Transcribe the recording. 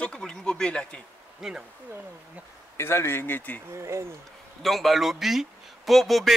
Soki bolingi bobela te, nini yango eza loyenge te. Donc balobi mpo bobela.